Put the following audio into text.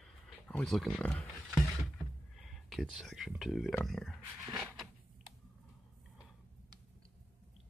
I always look in the kids section too down here.